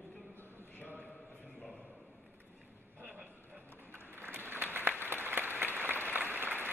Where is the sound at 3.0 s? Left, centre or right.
Right.